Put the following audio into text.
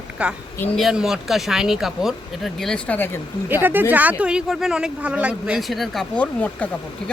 Indian মটকা shiny কাপড়। এটা গ্লেজটা দেখেন, এটাতে যা তৈরি করবেন অনেক ভালো লাগবে। ডুয়েল শেডের কাপড়, মটকা কাপড়, ঠিক।